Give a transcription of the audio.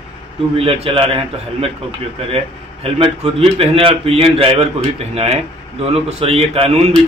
Two wheeler चला रहे हैं तो हेलमेट का उपयोग करें, हेलमेट खुद भी पहने और पिलियन ड्राइवर को भी पहनाएं, दोनों को सर ये कानून भी।